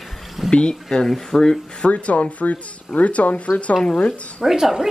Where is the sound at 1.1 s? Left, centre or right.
Centre.